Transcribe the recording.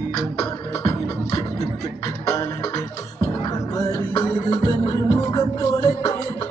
மழையிலும் விட்டு விட்டு அலைந்தேன். முகவரி இதுவென்று முகம் தொலைத்தேன்.